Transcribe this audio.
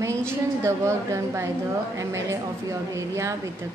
Mention the work done by the MLA of your area with a